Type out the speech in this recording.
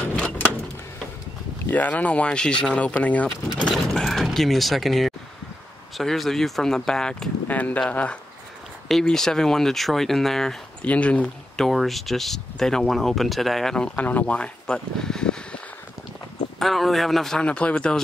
Yeah, I don't know why she's not opening up. Give me a second here. So here's the view from the back, and AV71 Detroit in there. The engine doors just, they don't want to open today. I don't know why, but I don't really have enough time to play with those.